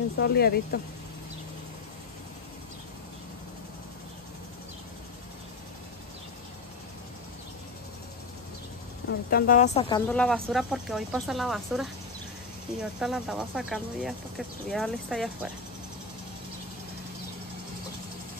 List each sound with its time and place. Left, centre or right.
0.2 s speech: left
9.3 s speech: left; by 15.5 s centre